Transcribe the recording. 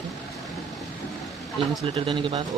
ये इंसुलेटर देने के बाद।